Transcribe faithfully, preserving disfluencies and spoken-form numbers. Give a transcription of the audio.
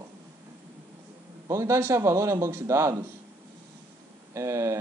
O banco de dados de chave valor é um banco de dados. É,